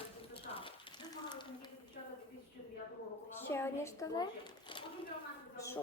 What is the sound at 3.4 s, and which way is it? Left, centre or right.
Speech, centre.